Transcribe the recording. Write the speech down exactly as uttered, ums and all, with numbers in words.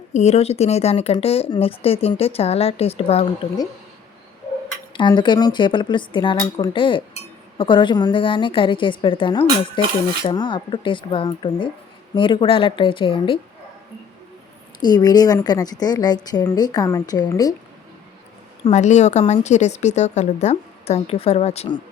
ఈరోజు తినేదానికంటే next day తింటే చాలా టేస్ట్ బాగుంటుంది. అందుకే మేము చేపల పులుసు తినాలనుకుంటే ఒకరోజు ముందుగానే కర్రీ చేసి పెడతాను, నెక్స్ట్ డే తినేస్తాము, అప్పుడు టేస్ట్ బాగుంటుంది. మీరు కూడా అలా ట్రై చేయండి. ఈ వీడియో కనుక నచ్చితే లైక్ చేయండి, కామెంట్ చేయండి. మళ్ళీ ఒక మంచి రెసిపీతో కలుద్దాం. Thank you for watching.